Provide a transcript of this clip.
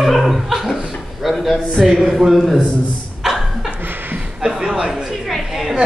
Write it down. Save it for the missus. I feel like She's right there.